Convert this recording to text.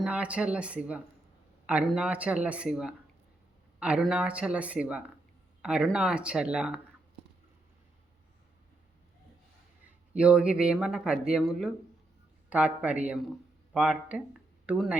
అరుణాచల శివ, అరుణాచల శివ, అరుణాచల శివ, అరుణాచల. యోగి వేమన పద్యములు తాత్పర్యము పార్ట్ 2.